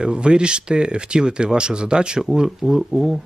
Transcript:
Вирішити, втілити вашу задачу у